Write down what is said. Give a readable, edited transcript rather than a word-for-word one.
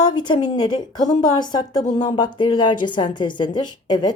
Vitaminleri kalın bağırsakta bulunan bakterilerce sentezlenir. Evet.